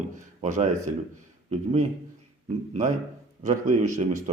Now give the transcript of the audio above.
Вважається людьми найжахливішими.